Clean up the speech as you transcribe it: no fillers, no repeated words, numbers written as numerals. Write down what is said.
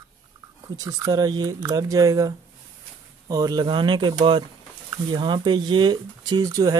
कुछ इस तरह ये लग जाएगा। और लगाने के बाद यहाँ पे ये चीज़ जो है।